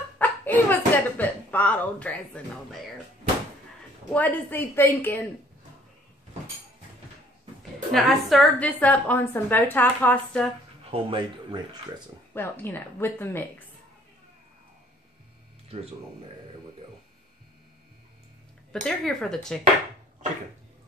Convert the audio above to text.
He was going to put bottle dressing on there. What is he thinking? Now, I served this up on some bow tie pasta. Homemade ranch dressing. Well, you know, with the mix. Drizzled on there. There we go. But they're here for the chicken. Chicken.